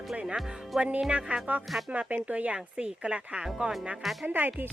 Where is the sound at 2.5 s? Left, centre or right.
Centre.